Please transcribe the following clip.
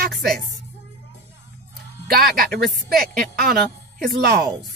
Access. God got to respect and honor his laws.